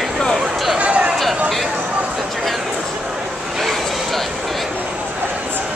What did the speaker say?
One more time, okay? Let your hand loose. Hold it too tight, okay?